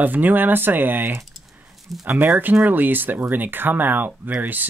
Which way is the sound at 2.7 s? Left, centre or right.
Right.